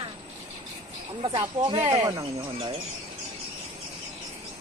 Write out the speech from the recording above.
Honda siapa ke? Ini nang Honda ya.